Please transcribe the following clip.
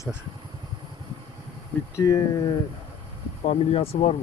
Bitki familyası var.